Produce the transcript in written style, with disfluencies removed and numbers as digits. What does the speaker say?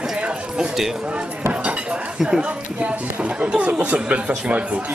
Oh dear. What's a red flashing light called?